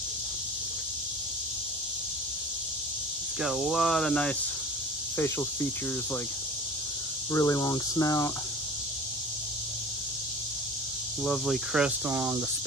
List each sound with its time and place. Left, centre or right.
3.4 s cricket: centre
5.1 s speech: centre
7.3 s speech: centre
11.2 s cricket: centre